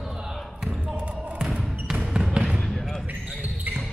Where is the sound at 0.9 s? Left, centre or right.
Right.